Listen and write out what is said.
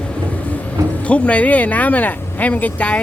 ทุบหน่อยดิน้ำมันอ่ะ ให้มันกระจาย